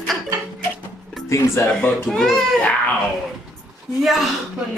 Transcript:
Things are about to go down. Yeah.